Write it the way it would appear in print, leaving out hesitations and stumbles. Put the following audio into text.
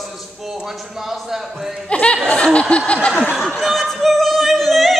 Is 400 miles that way. That's where I live.